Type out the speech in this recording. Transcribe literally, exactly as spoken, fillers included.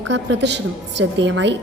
പ്രദർശനം ശ്രദ്ധേയമായി.